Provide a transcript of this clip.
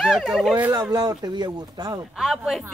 O sea que vos el hablado te había gustado. Ah, pues.